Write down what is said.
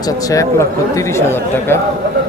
চাচ্ছে 1,30,000 টাকা।